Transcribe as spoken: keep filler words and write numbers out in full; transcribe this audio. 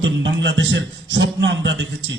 বাংলাদেশের স্বপ্ন আমরা দেখেছি।